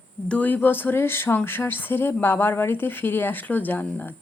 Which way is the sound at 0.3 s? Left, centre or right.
Left.